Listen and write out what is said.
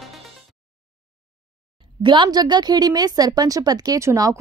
ग्राम जग्गाखेड़ी में सरपंच पद के चुनाव को